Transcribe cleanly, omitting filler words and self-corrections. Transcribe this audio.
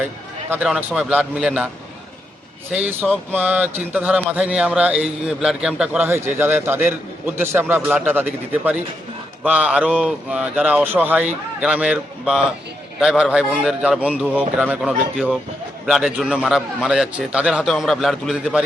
তাদের অনেক সময় ব্লাড মিলে না। সেই সব চিন্তাধারা মাথায় নিয়ে আমরা এই ব্লাড ক্যাম্পটা করা হয়েছে, যাতে তাদের উদ্দেশ্যে আমরা ব্লাডটা তাদেরকে দিতে পারি, বা আরও যারা অসহায় গ্রামের বা ড্রাইভার ভাই বোনদের যারা বন্ধু হোক, গ্রামের কোনো ব্যক্তি হোক, ব্লাডের জন্য মারা মারা যাচ্ছে, তাদের হাতেও আমরা ব্লাড তুলে দিতে পারি।